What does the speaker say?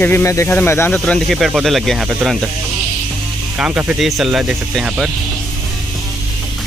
अभी मैं देखा था मैदान तो तुरंत देखिए पेड़ पौधे लग गए यहाँ पे तुरंत। काम काफ़ी तेज़ चल रहा है, देख सकते हैं यहाँ पर।